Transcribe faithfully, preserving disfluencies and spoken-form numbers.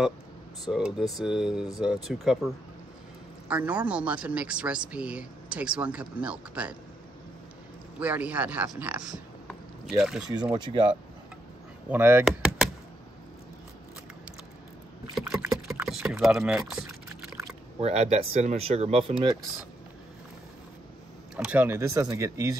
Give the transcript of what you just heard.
So this is a two cupper. Our normal muffin mix recipe takes one cup of milk, but we already had half and half. Yep, just using what you got. One egg. Just give that a mix. We're gonna add that cinnamon sugar muffin mix. I'm telling you, this doesn't get easier.